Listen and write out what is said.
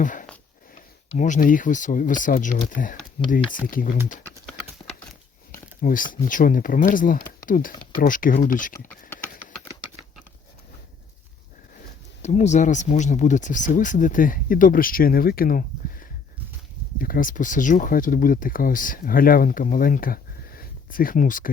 Можна їх висаджувати. Дивіться, який ґрунт. Ось нічого не промерзло, тут трошки грудочки. Тому зараз можна буде це все висадити. І добре, що я не викинув. Якраз посаджу, хай тут буде така ось галявинка маленька цих мускарів.